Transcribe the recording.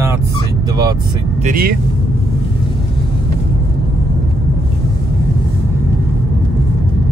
15:23.